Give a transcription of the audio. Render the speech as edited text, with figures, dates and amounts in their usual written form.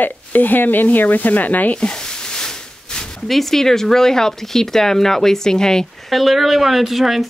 Him in here with him at night. These feeders really help to keep them not wasting hay. I literally wanted to try and